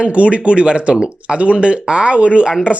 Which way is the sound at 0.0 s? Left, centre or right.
Right.